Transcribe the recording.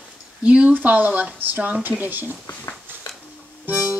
You follow a strong tradition.